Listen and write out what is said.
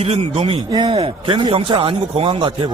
잃은 놈이. 예. 걔는 경찰 아니고 공안 같아.